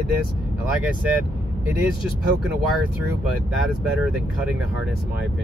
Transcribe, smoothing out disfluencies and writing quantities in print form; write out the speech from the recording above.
This, and like I said, it is just poking a wire through, but that is better than cutting the harness in my opinion.